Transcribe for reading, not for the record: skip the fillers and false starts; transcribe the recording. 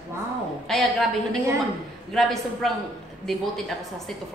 Wow. Kaya grabe, hindi ko Ano yan? Grabe, sobrang devoted ako sa Set.